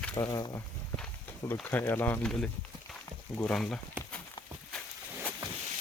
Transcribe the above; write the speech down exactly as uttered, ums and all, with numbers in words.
आता थोडं खायला आणलेलं आहे गुरांना.